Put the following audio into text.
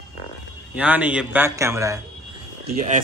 यहाँ नहीं, ये बैक कैमरा है। तो ये।